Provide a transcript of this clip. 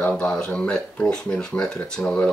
Antaa jo sen plus minus metri, että siinä on vielä.